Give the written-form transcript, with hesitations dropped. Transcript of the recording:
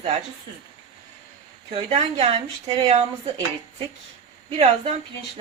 Güzelce süzdük. Köyden gelmiş tereyağımızı erittik. Birazdan pirinçler.